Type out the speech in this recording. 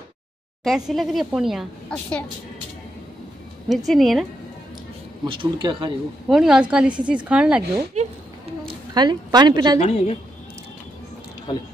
कैसी लग रही है पूर्णिया? अच्छा। मिर्ची नहीं है ना? मस्टूड क्या खा रही हो? पूर्णिया आजकल इसी चीज खाने लग गई हो। खा ले, पानी पिला दे। खानी है क्या? खा ले।